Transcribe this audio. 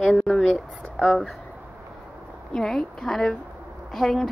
In the midst of, you know, kind of heading